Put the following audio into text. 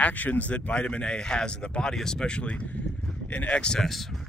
Actions that vitamin A has in the body, especially in excess.